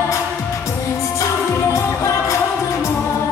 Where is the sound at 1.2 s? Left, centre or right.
Left.